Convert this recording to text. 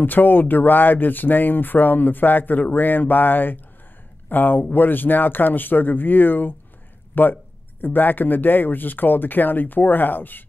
I'm told derived its name from the fact that it ran by what is now Conestoga View, but back in the day it was just called the County Poorhouse.